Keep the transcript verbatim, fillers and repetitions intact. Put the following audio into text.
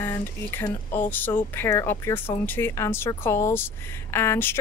And you can also pair up your phone to answer calls and stream.